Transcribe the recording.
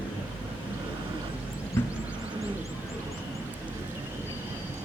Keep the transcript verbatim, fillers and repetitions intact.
(no speech)